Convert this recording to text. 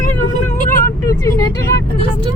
হাঁটুছি, নেটে রাখতে।